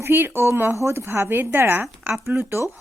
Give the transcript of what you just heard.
গভীর ও মহৎ ভাবের দ্বারা আপ্লুত।